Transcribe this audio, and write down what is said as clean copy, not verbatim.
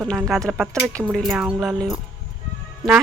சொன்னாங்க. அதில் பற்ற வைக்க முடியல அவங்களாலையும். நான்.